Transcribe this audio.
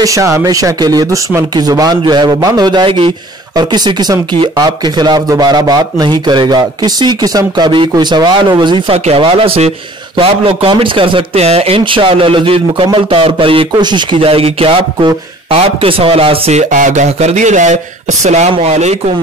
हमेशा हमेशा के लिए दुश्मन की जुबान जो है वो बंद हो जाएगी और किसी किस्म की आपके खिलाफ दोबारा बात नहीं करेगा। किसी किस्म का भी कोई सवाल हो वजीफा के हवाला से तो आप लोग कमेंट्स कर सकते हैं। इंशाअल्लाह अज़ीज़ मुकम्मल तौर पर ये कोशिश की जाएगी कि आपको आपके सवालात से आगाह कर दिया जाए। अस्सलामु अलैकुम।